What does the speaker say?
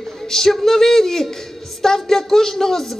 Щоб новий рік став для кожного з